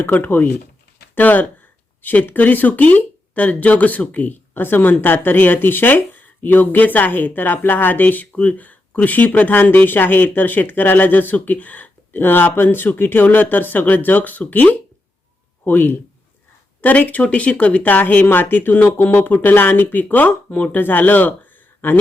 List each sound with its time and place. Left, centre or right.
0.0 s speech: left
8.3 s speech: left